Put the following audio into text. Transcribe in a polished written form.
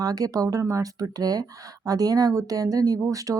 ಹಾಗೆ ಪೌಡರ್ ಮಾಡಿಸ್ಬಿಟ್ರೆ ಅದೇನಾಗುತ್ತೆ ಅಂದರೆ ನೀವು.